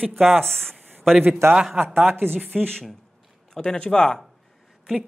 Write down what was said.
Eficaz para evitar ataques de phishing. Alternativa A.